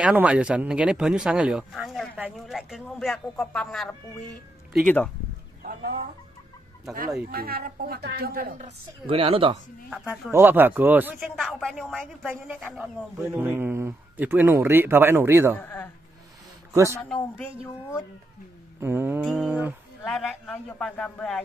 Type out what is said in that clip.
Anu Mak Yosan, ning kene banyu sangel yo. Angel banyu lek ge ngombe aku kopam ngarep kuwi. Iki to. Ono. Tak kula iki. Ngarep omah gedhong lho. Nggone anu to? Pak Bagus. Oh, Pak Bagus. Kuwi sing tak openi omah iki banyune kan kon ngombe. Ibu Nuri, Bapak Nuri to. Heeh. Gus. Sama ngombe yut. Di lerekno yo panggah.